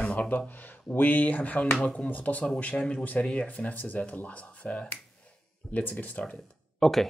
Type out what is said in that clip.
النهارده، وهنحاول ان هو يكون مختصر وشامل وسريع في نفس ذات اللحظة. ف let's get started. Okay.